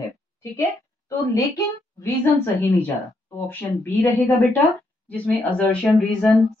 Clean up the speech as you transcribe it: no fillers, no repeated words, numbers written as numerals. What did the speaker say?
है, ठीक है। तो लेकिन रीजन सही नहीं जा रहा, तो ऑप्शन बी रहेगा बेटा, जिसमें असर्शन, रीजन।